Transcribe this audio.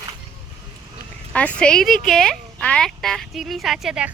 আর সেই দিকে আর একটা জিনিস আছে, দেখ।